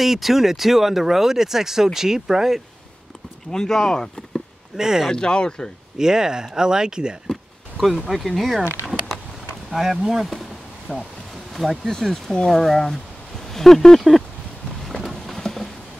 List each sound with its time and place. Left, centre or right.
0.0 s speech: centre
3.5 s speech: centre
4.7 s speech: centre
5.1 s speech: centre
5.9 s speech: centre
8.0 s speech: centre
9.7 s speech: centre
10.9 s speech: centre
11.5 s speech: centre
12.1 s speech: centre
15.0 s clip-clop: centre
15.4 s a sound: centre